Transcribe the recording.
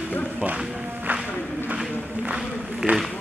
Fun.